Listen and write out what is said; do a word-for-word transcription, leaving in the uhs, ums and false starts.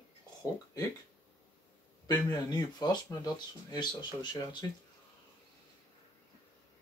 Gok ik. Pin me er niet op vast, maar dat is een eerste associatie.